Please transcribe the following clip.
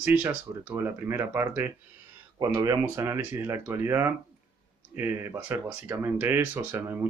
Sencilla, sobre todo la primera parte, cuando veamos análisis de la actualidad, va a ser básicamente eso, o sea, no hay mucho.